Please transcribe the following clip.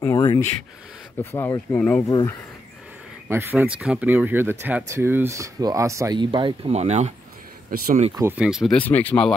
Orange, the flowers going over. My friend's company over here, the tattoos, little acai bike. Come on now. There's so many cool things, but this makes my life.